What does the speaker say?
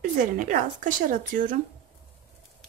Üzerine biraz kaşar atıyorum.